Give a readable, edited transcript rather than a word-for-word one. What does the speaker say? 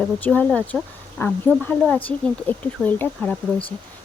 করছি ভালো আছো। আমিও ভালো আছি, কিন্তু একটু শরীরটা খারাপ রয়েছে।